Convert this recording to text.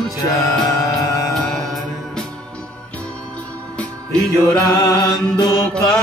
Luchar y llorando.